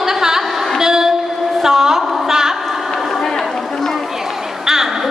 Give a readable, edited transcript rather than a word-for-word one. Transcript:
นะคะ1 2 3อ่ะ